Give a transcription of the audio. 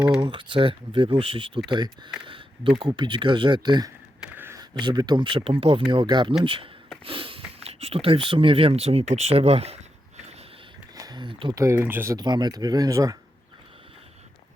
Chcę wyruszyć tutaj, dokupić gadżety, żeby tą przepompownię ogarnąć. Już tutaj w sumie wiem, co mi potrzeba. Tutaj będzie ze 2 metry węża.